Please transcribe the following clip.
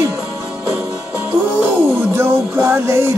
Ooh, don't cry, lady.